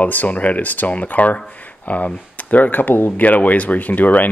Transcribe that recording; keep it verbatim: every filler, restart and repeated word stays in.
The cylinder head is still in the car. Um, there are a couple getaways where you can do it right